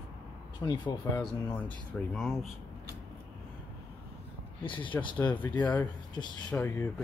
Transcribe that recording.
24,093 miles. This is just a video just to show you a bit.